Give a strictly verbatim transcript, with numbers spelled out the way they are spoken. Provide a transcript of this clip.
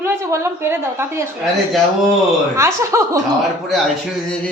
হয়েছে বললাম পেরে দাও, তাড়াতাড়ি আসো। আরে যাবো, আসো। খাওয়ার পরে আইসো।